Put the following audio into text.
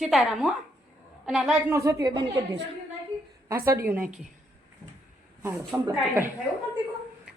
સીતારામ હો. અને આ લાઇટનો જોતી હોય બંધ કરી દેજો. હા, સડિયું નાખી. હાલો, સંભળાતો.